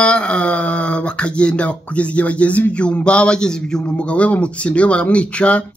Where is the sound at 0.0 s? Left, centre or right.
Left.